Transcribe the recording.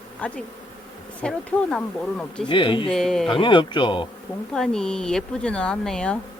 아직 새로 태어난 벌은 없지 예, 싶은데 당연히 없죠. 봉판이 예쁘지는 않네요.